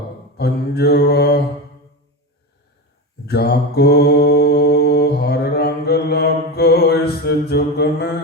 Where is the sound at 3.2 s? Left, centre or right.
Left.